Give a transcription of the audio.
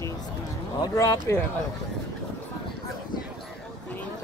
I'll drop in. I don't care.